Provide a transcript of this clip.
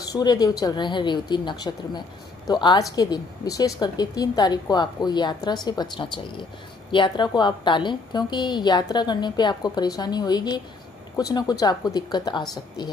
सूर्यदेव चल रहे हैं रेवती नक्षत्र में। तो आज के दिन विशेष करके 3 तारीख को आपको यात्रा से बचना चाहिए। यात्रा को आप टालें, क्योंकि यात्रा करने पे आपको परेशानी होएगी, कुछ ना कुछ आपको दिक्कत आ सकती है।